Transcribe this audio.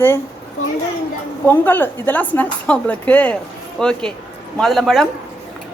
பொங்கல். இதெல்லாம் ஸ்நாக்ஸ் உங்களுக்கு? ஓகே. மாதுளம்பழம்.